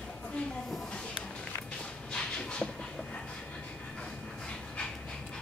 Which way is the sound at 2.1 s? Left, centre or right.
Centre.